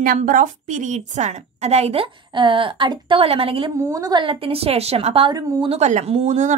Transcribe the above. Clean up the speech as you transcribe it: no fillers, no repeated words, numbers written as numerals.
Number of periods ആണ്. അതായത് അടുത്ത കൊല്ലം അല്ലെങ്കിൽ 3 കൊല്ലത്തിന് ശേഷം, അപ്പോൾ ആ ഒരു 3 കൊല്ലം, 3.